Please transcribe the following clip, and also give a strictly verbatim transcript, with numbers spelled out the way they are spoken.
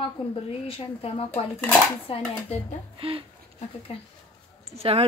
Kun birrii shantama, qualityn isaanii adda adda akka kan.